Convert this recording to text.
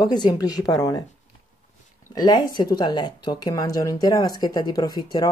Poche semplici parole. Lei seduta a letto, che mangia un'intera vaschetta di profiterol.